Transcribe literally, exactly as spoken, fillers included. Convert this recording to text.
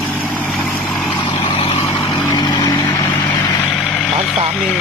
ฐานสามนี่